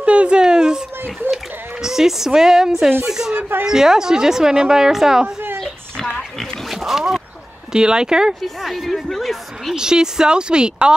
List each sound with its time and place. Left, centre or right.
0.0 s a sound: right
1.3 s a woman's voice: centre
3.3 s speech: right
3.6 s a woman's voice: centre
5.6 s oink: centre
6.7 s a sound: centre
7.7 s speech: centre
8.4 s a woman's voice: centre
9.8 s speech: centre